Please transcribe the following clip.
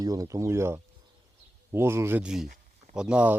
Тому я ложу вже дві. Одна.